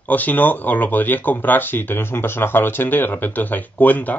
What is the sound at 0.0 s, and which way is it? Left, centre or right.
Speech, left.